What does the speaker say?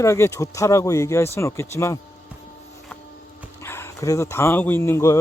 확실하게 좋다라고 얘기할 수는 없겠지만 그래도 당하고 있는 거.